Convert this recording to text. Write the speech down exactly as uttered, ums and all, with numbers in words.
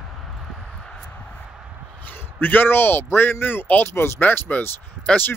We got it all. Brand new Altimas, Maximas, S U